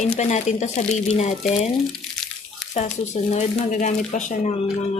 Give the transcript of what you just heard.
Pa natin to sa baby natin. Sa susunod, magagamit pa siya ng mga